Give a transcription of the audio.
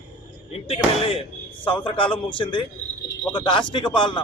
ఇంటికి వెళ్ళి సంవత్సర కాలం ముగిసింది. ఒక దాష్టిక పాలన.